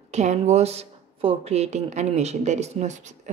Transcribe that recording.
canvas for creating animation. There is no